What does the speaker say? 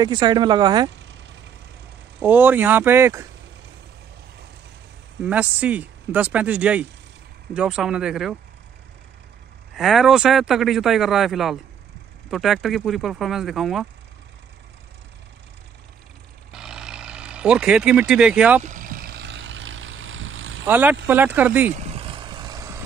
एक ही साइड में लगा है। और यहाँ पे एक मैसी 1035 DI जो आप सामने देख रहे हो, हैरो से तगड़ी जुताई कर रहा है फिलहाल। तो ट्रैक्टर की पूरी परफॉर्मेंस दिखाऊंगा। और खेत की मिट्टी देखिए आप, अलट पलट कर दी।